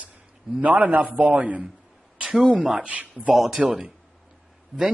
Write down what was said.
Not enough volume, too much volatility. Then